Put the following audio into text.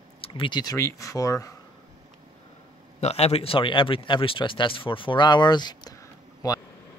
VT3 for no every stress test for 4 hours. One.